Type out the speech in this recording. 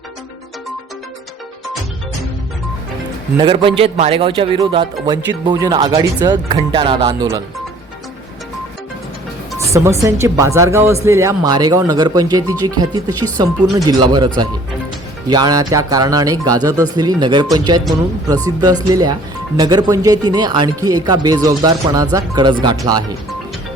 नगरपंचायत मारेगावच्या विरोधात वंचित बहुजन आघाडीचं घंटानाद आंदोलन. समस्यांचे बाजारगाव असलेल्या मारेगाव नगरपंचायतीची ख्याती तशी संपूर्ण जिल्हाभरच आहे. या ना त्या कारणाने गाजत असलेली नगरपंचायत म्हणून प्रसिद्ध असलेल्या नगरपंचायतीने आणखी एका बेजबाबदारपणाचा कळस गाठला आहे.